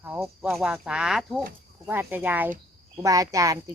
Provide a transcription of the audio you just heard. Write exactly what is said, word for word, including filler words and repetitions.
เขาบอกว่าสาธุครูบาอาจารย์ครูบาอาจารย์